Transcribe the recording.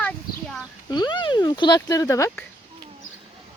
Acıtıyor. Kulakları da bak.